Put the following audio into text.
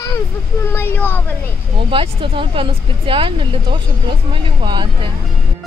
Помальований. О, бачите, то, напевно, спеціально для того, щоб розмалювати.